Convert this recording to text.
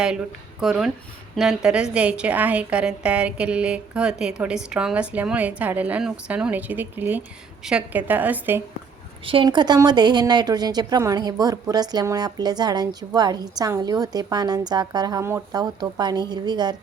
Dilute करून नंतरच द्यायचे आहे, कारण तयार केलेले खत हे थोडे स्ट्रॉंग असल्यामुळे झाडाला नुकसान होण्याची देखील शक्यता असते. शेणखतामध्ये हे नायट्रोजनचे प्रमाण हे भरपूर असल्यामुळे आपल्या झाडांची वाढ ही चांगली होते, पानांचा आकार हा मोठा होतो, पाने हिरवीगार.